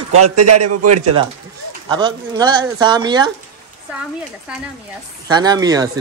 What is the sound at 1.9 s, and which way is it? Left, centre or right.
Speech, centre.